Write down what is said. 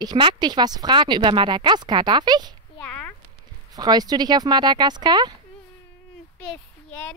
Ich mag dich was fragen über Madagaskar, darf ich? Ja. Freust du dich auf Madagaskar? Ein bisschen.